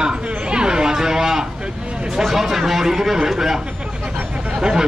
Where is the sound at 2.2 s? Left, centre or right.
Centre.